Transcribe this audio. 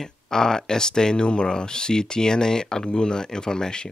A este número si tiene alguna información.